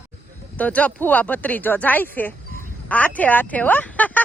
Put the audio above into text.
તો જો ફુવા ભત્રીજો જાય છે હાથે હાથે હો.